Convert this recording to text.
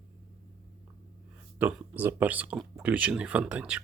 То за персиком включений фонтанчик.